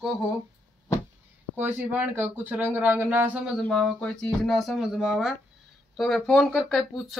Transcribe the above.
हो, कोई सी बाहण का कुछ रंग रंग ना समझ में आवे, कोई चीज ना समझ में आवे, तो वे फोन करके पूछ।